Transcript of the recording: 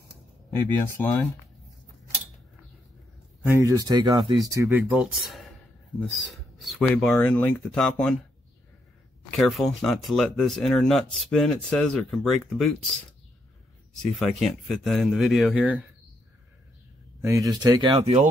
ABS line. Then you just take off these two big bolts and this sway bar end link, the top one. Careful not to let this inner nut spin, it says, or can break the boots. See if I can't fit that in the video here. Then you just take out the old